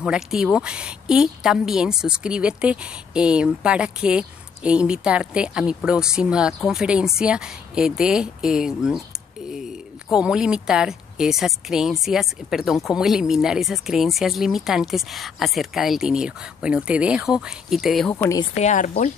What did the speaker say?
Activo y también suscríbete para que invitarte a mi próxima conferencia de cómo limitar esas creencias, perdón, cómo eliminar esas creencias limitantes acerca del dinero. Bueno, te dejo y te dejo con este árbol.